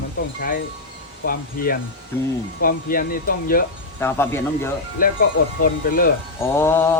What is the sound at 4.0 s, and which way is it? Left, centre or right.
Speech, centre.